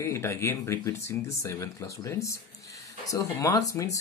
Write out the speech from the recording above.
It again repeats in the 7th class, students. So marks means